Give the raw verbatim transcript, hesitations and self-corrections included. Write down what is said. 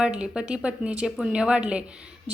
वाढली. पती-पत्नीचे पुण्य वाढले.